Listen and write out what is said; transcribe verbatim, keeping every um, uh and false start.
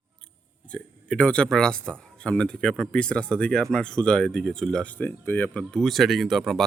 যে এটা হচ্ছে আপনার রাস্তা, সামনে থেকে আপনার পিচ রাস্তা থেকে আপনার সোজা এদিকে চলে আসতে। তো এই আপনার দুই সাইডে কিন্তু আপনার।